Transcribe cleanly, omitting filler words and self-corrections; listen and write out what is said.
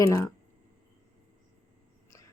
না।